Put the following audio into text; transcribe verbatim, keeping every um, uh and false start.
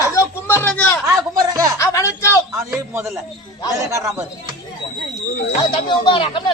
ஐயோ கும்பிடுறேங்க. ஆ, கும்பிடுறேங்க. ஆ, வணக்கம். அவன் எழுப்பு முதல்ல. அதை காட்டுறான் பாரு. தம்பி உம்பாரா.